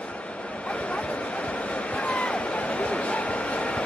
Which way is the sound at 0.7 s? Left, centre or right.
Left.